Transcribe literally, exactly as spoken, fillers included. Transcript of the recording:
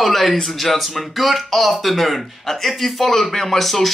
Ladies and gentlemen, good afternoon. And if you followed me on my social